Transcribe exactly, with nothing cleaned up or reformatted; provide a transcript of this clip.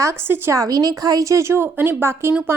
દ્રાક્ષ ચાવીને ખાઈ જજો અને બાકીનું.